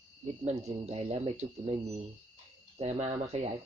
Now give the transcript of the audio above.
ยึดมั่นสิ่งใดแล้วไม่ทุกข์จะไม่มี แต่มาขยาย